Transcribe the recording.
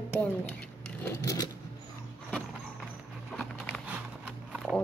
Tender.